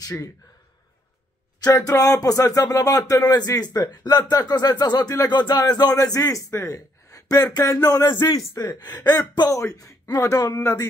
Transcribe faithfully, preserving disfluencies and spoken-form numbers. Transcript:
Centrocampo senza Amrabat non esiste. L'attacco senza Sottile Gonzalez non esiste. Perché non esiste. E poi, madonna di